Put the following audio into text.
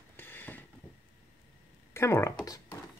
Camerupt.